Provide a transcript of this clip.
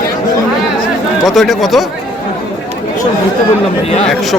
কত এটা? কত? বললাম ভাইয়া। 100।